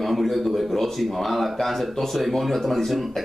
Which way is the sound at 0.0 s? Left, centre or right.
Centre.